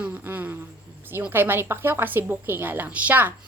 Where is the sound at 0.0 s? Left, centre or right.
Centre.